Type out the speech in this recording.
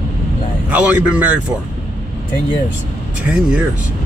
Like, How long you been married for? 10 years. 10 years.